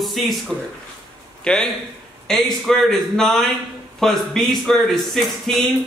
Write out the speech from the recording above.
C squared. Okay? A squared is 9 plus B squared is 16.